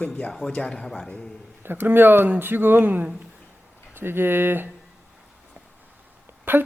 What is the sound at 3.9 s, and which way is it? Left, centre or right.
Speech, right.